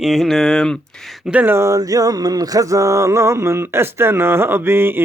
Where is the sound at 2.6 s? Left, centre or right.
Right.